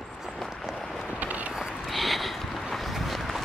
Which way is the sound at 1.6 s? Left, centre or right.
Centre.